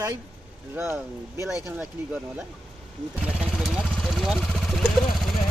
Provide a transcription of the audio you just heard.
र bell आइकनमा click गर्नु होला। Thank you very much everyone.